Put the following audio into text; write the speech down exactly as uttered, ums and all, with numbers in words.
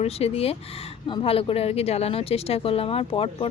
সর্ষে দিয়ে ভালো করে আর কি জ্বালানোর চেষ্টা করলাম। আর পট পট।